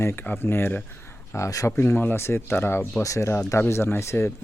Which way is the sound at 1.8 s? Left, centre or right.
Left.